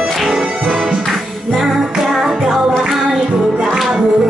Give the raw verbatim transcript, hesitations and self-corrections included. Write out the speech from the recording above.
中川に浮かぶ。